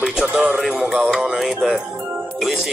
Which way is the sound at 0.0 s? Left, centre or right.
Centre.